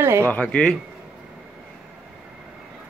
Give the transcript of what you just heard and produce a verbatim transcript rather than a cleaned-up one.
חכי.